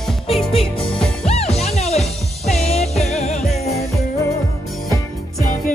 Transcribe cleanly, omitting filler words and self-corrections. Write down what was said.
Beep, beep. Woo! Y'all know it. Bad girl. Bad girl. Talking.